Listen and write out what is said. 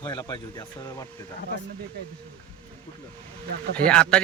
व्हायला पाहिजे होती असं वाटतंय का? कुठलं? हे आता.